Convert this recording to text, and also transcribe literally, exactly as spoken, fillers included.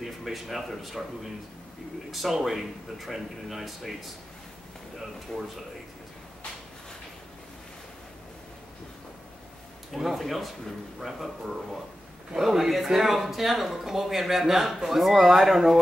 The information out there to start moving, accelerating the trend in the United States uh, towards uh, atheism. Anything else? Can we wrap up or what? I Well, you guess Harold Tanner will come over here and wrap down for us. No, well, I don't know.